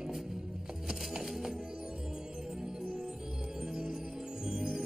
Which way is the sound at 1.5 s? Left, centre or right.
Right.